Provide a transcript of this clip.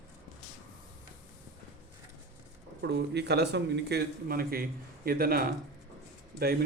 ఇప్పుడు ఈ కలసం మనకి ఏదైనా డైమండ్.